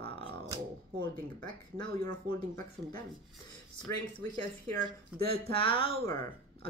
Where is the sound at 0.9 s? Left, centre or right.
Centre.